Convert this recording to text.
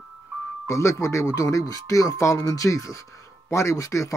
But look what they were doing. They were still following Jesus. Why they were still following?